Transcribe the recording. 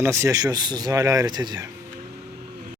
Nasıl yaşıyorsunuz hala hayret ediyorum.